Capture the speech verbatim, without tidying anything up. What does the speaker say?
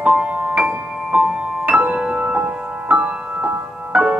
(no speech)